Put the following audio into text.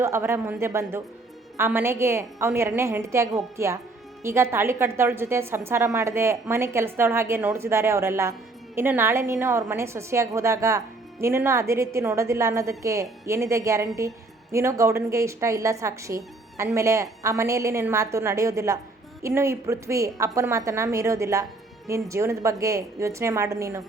ಅವರ ಮುಂದೆ ಬಂದು, ಆ ಮನೆಗೆ ಅವನ ಎರಡನೇ ಹೆಂಡತಿಯಾಗಿ ಹೋಗ್ತೀಯಾ? ಈಗ ತಾಳಿ ಕಟ್ಟಿದವಳ ಜೊತೆ ಸಂಸಾರ ಮಾಡದೆ ಮನೆ ಕೆಲಸದವಳ ಹಾಗೆ ನೋಡ್ತಿದ್ದಾರೆ ಅವರೆಲ್ಲ. ಇನ್ನು ನಾಳೆ ನೀನು ಅವ್ರ ಮನೆ ಸೊಸೆಯಾಗಿ ಹೋದಾಗ ನಿನ್ನನ್ನು ಅದೇ ರೀತಿ ನೋಡೋದಿಲ್ಲ ಅನ್ನೋದಕ್ಕೆ ಏನಿದೆ ಗ್ಯಾರಂಟಿ? ನೀನು ಗೌಡನಿಗೆ ಇಷ್ಟ ಇಲ್ಲ ಸಾಕ್ಷಿ ಅಂದಮೇಲೆ ಆ ಮನೆಯಲ್ಲಿ ನಿನ್ನ ಮಾತು ನಡೆಯೋದಿಲ್ಲ. ಇನ್ನು ಈ ಪೃಥ್ವಿ ಅಪ್ಪನ ಮಾತನ್ನು ಮೀರೋದಿಲ್ಲ. ನಿನ್ನ ಜೀವನದ ಬಗ್ಗೆ ಯೋಚನೆ ಮಾಡು ನೀನು.